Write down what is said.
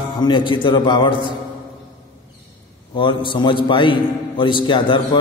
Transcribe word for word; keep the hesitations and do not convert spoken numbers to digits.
हमने अच्छी तरह भावार्थ और समझ पाई और इसके आधार पर।